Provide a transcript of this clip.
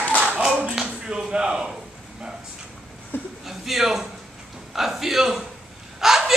How do you feel now, Master? I feel.